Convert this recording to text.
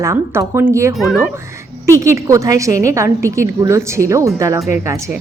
তখন গিয়ে হলো টিকিট কোথায় সেই নিয়ে, কারণ টিকিটগুলো ছিল উদ্দালকের কাছে।